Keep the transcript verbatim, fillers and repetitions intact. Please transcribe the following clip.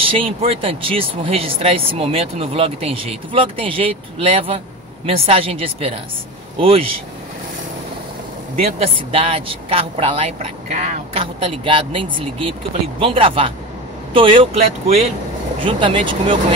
Achei importantíssimo registrar esse momento no Vlog Tem Jeito. O Vlog Tem Jeito leva mensagem de esperança. Hoje, dentro da cidade, carro pra lá e pra cá, o carro tá ligado, nem desliguei, porque eu falei, vamos gravar. Tô eu, Cleto Coelho, juntamente com meu cunhado.